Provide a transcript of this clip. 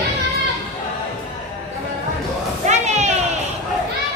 Dale!